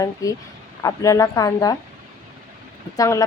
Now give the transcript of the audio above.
की आपल्याला कांदा चांगला.